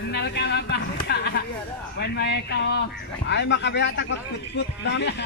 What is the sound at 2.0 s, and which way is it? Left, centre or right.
Speech, left.